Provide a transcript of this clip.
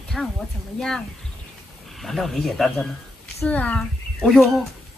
看我怎么样？难道你也单身吗？是啊。哦呦。